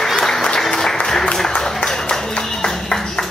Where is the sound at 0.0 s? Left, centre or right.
Centre.